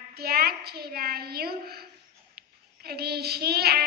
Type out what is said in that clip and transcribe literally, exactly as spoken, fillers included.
Adya, Chirayu, Rishi.